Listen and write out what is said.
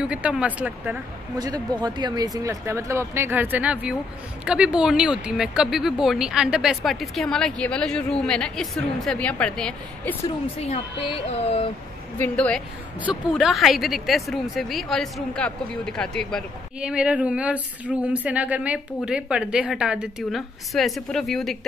View कितना मस्त लगता है ना, मुझे तो बहुत ही अमेजिंग लगता है। मतलब अपने घर से ना व्यू कभी बोर नहीं होती मैं, कभी भी बोर नहीं। And the best part is कि हमारा ये वाला जो रूम है ना, इस रूम से अभी यहाँ पढ़ते हैं, इस रूम से यहाँ पे विंडो है, सो पूरा हाईवे दिखता है इस रूम से भी। और इस रूम का आपको व्यू दिखाती हूँ एक बार। ये मेरा रूम है और इस रूम से ना अगर मैं पूरे पर्दे हटा देती हूँ ना, सो ऐसे पूरा व्यू दिखता है।